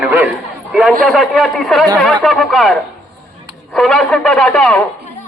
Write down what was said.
Well. यांच्यासाठी हा तिसरा शेवटचा पुकार. सोनार सिद्ध धाटाव.